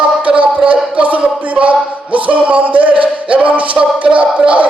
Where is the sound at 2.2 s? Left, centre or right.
Right.